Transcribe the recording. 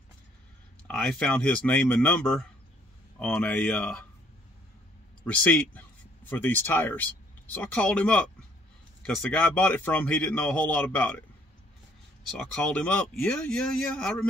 I found his name and number on a receipt for these tires. So I called him up because the guy I bought it from, he didn't know a whole lot about it. So I called him up. Yeah, I remember.